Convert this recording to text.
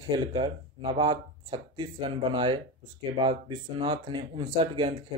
खेलकर नाबाद 36 रन बनाए। उसके बाद विश्वनाथ ने 59 गेंद खेल।